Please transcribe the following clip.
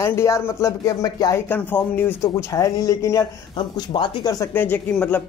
And यार मतलब कि अब मैं क्या ही कंफर्म न्यूज़ तो कुछ है नहीं, लेकिन यार हम कुछ बात ही कर सकते हैं जो कि मतलब।